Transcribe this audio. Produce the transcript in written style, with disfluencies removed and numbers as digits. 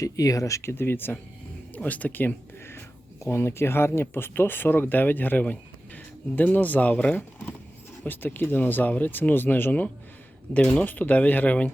Іграшки, дивіться, ось такі коники гарні по 149 гривень. Динозаври. Ось такі динозаври. Ціну знижено 99 гривень.